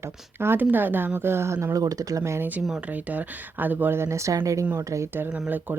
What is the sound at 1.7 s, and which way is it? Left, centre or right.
Speech, right.